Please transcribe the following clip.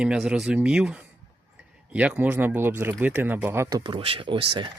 Я зрозумів, як можна було б зробити набагато проще. Ось це.